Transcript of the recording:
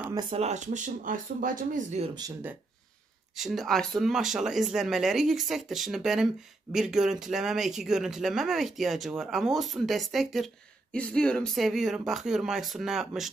Mesela açmışım Aysun bacımı izliyorum şimdi. Şimdi Aysun'un maşallah izlenmeleri yüksektir. Şimdi benim bir görüntülememe, iki görüntülememe ihtiyacı var. Ama olsun, destektir. İzliyorum, seviyorum. Bakıyorum Aysun ne yapmış,